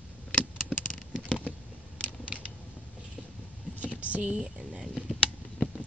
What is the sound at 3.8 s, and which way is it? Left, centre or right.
Whispering, right.